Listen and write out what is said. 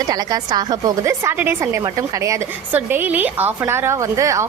Telecast ஆக போகுது. Saturday Sunday மட்டும் கிடையாது. So daily of an ஹவராக வந்து.